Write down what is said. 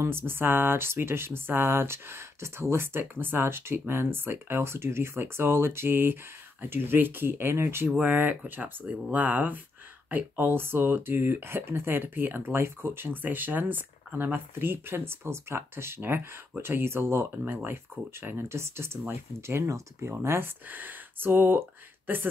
Massage, Swedish massage, just holistic massage treatments. Like I also do reflexology, I do Reiki energy work, which I absolutely love. I also do hypnotherapy and life coaching sessions, and I'm a 3 principles practitioner, which I use a lot in my life coaching and just in life in general, to be honest. So this is